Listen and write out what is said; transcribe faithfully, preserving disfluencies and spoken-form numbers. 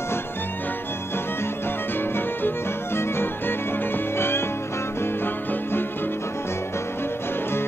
(no speech)